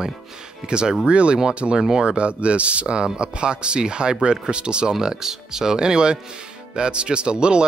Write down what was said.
Because I really want to learn more about this epoxy hybrid Cristalcel mix. So anyway, that's just a little